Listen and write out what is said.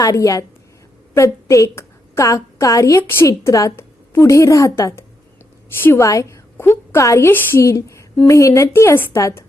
कार्यात, प्रत्येक कार्यक्षेत्रात पुढे राहतात. शिवाय खूप कार्यशील, मेहनती असतात.